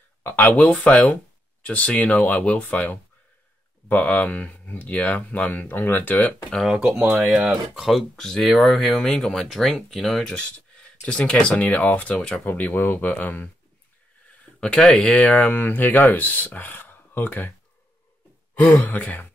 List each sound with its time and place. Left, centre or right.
0.2 s speech: left
6.7 s speech: centre
7.1 s speech: centre; by 13.5 s left
14.6 s speech: centre